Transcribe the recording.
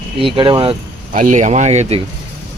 ಈ ಕಡೆ ಅಲ್ಲಿ ಯಮ ಆಗೈತಿ ಈಗ.